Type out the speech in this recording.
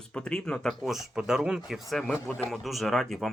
Потрібно, також подарунки, все, ми будемо дуже раді вам.